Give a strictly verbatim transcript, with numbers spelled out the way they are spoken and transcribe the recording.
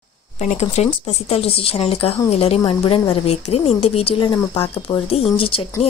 வணக்கம் ஃப்ரெண்ட்ஸ், பசித்தால் ருசி சேனலுக்காக உங்கள் எல்லாரையும் அன்புடன் வரவேற்கிறேன். இந்த வீடியோவில் நம்ம பார்க்க போகிறது இஞ்சி சட்னி.